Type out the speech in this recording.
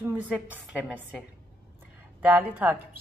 Müze pislemesi. Değerli takipçilerim.